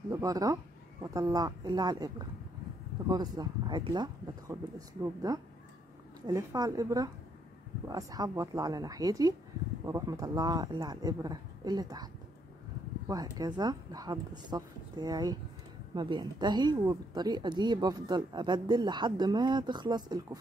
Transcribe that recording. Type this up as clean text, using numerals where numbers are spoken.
لبره واطلع اللي على الإبرة، غرزة عدلة، بدخل بالأسلوب ده، الف على الإبرة واسحب واطلع لناحيتي وأروح مطلعة اللي على الإبرة اللي تحت، وهكذا لحد الصف بتاعي ما بينتهي. وبالطريقة دي بفضل أبدل لحد ما تخلص الكفتة.